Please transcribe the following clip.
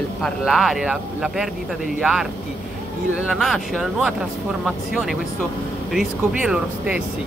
Parlare, la perdita degli arti, la nascita, la nuova trasformazione, questo riscoprire loro stessi.